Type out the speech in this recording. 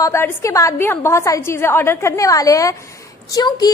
और इसके बाद भी हम बहुत सारी चीजें ऑर्डर करने वाले हैं, क्योंकि।